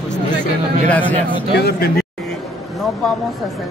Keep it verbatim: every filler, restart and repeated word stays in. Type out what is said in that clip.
Gracias. Queda pendiente. No vamos a hacer.